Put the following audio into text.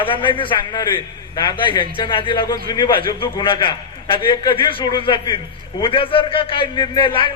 दादांना मी सांगणार आहे, दादा, ह्यांच्या नादी लागून जुनी भाजप दुखू नका. आता हे कधी सोडून जातील. उद्या जर का काय निर्णय लागला.